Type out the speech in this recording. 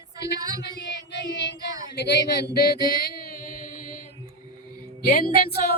சொல்லாமல் ஏங்க ஏங்க அழுகை வந்தது. எந்த.